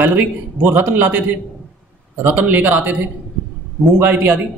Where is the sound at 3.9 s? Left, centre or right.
Right.